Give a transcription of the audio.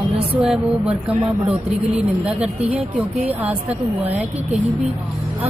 कांग्रेस जो है वो बरकमा बढ़ोतरी के लिए निंदा करती है, क्योंकि आज तक हुआ है कि कहीं भी।